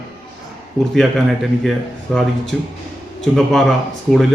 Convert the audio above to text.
പൂർത്തിയാക്കാനായിട്ട് എനിക്ക് സാധിച്ചു. ചുങ്കപ്പാറ സ്കൂളിലും.